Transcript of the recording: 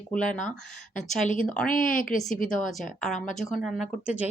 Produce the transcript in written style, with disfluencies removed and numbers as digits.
কুলায় না, চাইলে কিন্তু অনেক রেসিপি দেওয়া যায়। আর আমরা যখন রান্না করতে যাই।